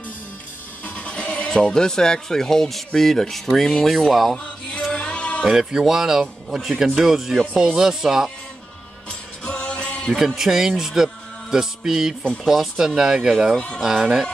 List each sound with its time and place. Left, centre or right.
0.8 s speech: left; by 4.4 s centre
4.9 s music: left
5.4 s speech: centre
9.4 s music: left
10.1 s speech: centre